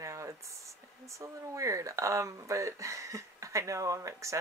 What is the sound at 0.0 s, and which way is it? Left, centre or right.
Speech, right.